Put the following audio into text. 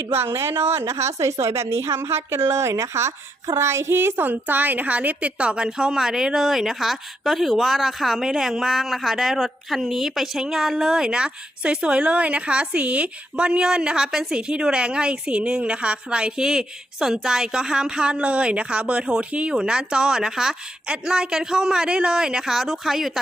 ดหวังแน่นอนนะคะ สวยๆ แบบนี้ห้ามพลาดกันเลยนะคะ ใครที่สนใจนะคะ รีบติดต่อกันเข้ามาได้เลยนะคะ ก็ถือว่าราคาไม่แรงมากนะคะ ได้รถคันนี้ไปใช้งานเลยนะ สวยๆเลยนะคะ สีบรอนซ์เงินนะคะ เป็นสีที่ดูแลง่ายอีกสีหนึ่งนะคะ ใครที่สนใจก็ห้ามพลาดเลยนะคะ เบอร์โทรที่อยู่หน้าจอนะคะ add ไลน์กันเข้ามาได้เลยนะคะ ลูกค้าอยู่ต่าง